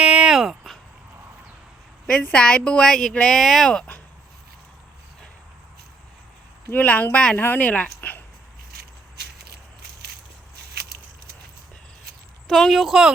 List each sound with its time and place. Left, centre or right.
0.0 s a sound: centre
2.0 s speech: centre
6.7 s speech: centre
12.5 s speech: centre